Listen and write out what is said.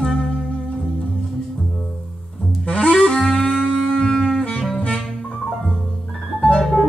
(no speech)